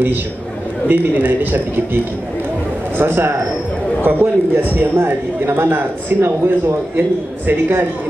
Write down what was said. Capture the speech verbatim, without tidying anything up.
Mimi ninaendesha pikipiki. Sasa kwa kuwa ni mjasiriamali, ina maana sina uwezo, yani serikali.